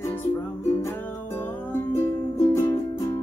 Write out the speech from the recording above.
From now on.